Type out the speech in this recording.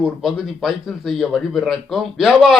ஒரு பகுதி பைசல் செய்ய வழிபிறக்கும். வியாபார